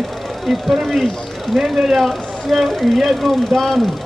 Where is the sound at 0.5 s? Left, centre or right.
Centre.